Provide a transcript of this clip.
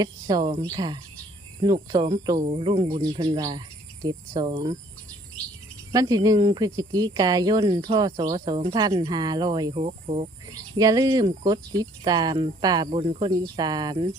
72 ค่ะ นกสองตัว ลุงบุญเพิ่นว่า 72 วันที่ 1 พฤศจิกายน พ.ศ. 2566 อย่าลืมกดติดตามป้าบนคนอีสาน